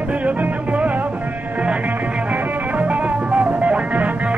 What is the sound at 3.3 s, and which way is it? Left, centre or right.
Music, right.